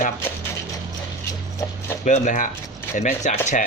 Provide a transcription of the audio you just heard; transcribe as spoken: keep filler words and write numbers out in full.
ครับ เริ่มเลยฮะ เห็นไหมจากแฉะ